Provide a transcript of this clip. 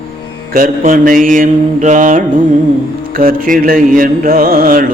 கற்பனை என்றாலும் கற்சிலை என்றாலும்.